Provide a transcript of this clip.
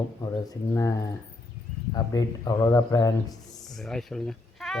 ஒரு சின்ன அப்டேட், அவ்வளோதான் ஃப்ரெண்ட்ஸ். ஹாய் சொல்லுங்கள்.